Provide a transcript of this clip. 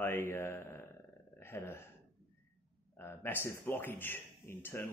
I had a massive blockage, internal.